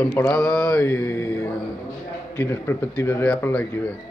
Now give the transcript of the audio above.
Temporada i quines perspectives hi ha per l'any que ve?